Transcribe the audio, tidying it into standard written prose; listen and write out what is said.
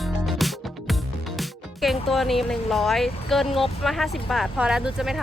เกงตัวนี้ 100 เกินงบมา 50 บาท พอแล้วดูจะไม่ท